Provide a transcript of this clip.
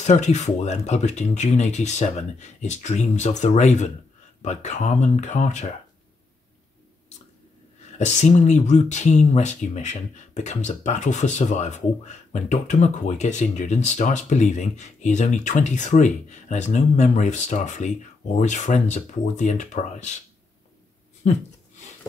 34 then, published in June 87, is Dreams of the Raven by Carmen Carter. A seemingly routine rescue mission becomes a battle for survival when Dr. McCoy gets injured and starts believing he is only 23 and has no memory of Starfleet or his friends aboard the Enterprise.